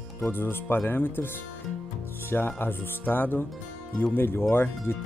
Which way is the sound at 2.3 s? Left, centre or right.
Left.